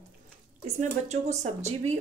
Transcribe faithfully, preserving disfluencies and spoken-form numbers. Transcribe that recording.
इसमें बच्चों को सब्जी भी।